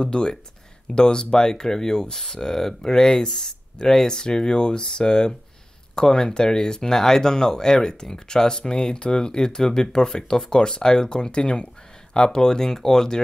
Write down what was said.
Do it. Those bike reviews, race reviews, commentaries, I don't know, everything. Trust me, it will be perfect. Of course, I will continue uploading all the